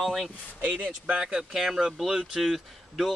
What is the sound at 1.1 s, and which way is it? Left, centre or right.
Speech, centre.